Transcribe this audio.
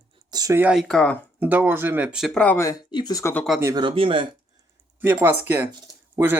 Trzy jajka, dołożymy przyprawy i wszystko dokładnie wyrobimy. Dwie płaskie łyżeczki.